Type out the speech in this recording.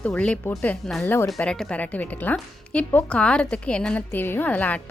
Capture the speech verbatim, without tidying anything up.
உள்ளே போட்டு நல்லா ஒரு பெரட்டு பெரட்டி விட்டுக்கலாம். இப்போது காரத்துக்கு என்னென்ன தேவையோ அதெல்லாம் ஆட்.